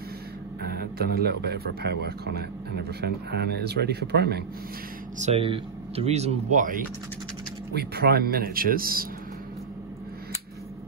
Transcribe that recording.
Done a little bit of repair work on it and everything, and it is ready for priming. So the reason why we prime miniatures